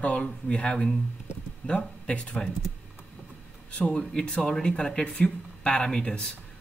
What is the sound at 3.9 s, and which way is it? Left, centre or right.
Speech, centre.